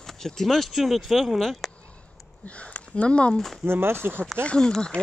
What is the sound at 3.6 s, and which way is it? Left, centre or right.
Speech, right.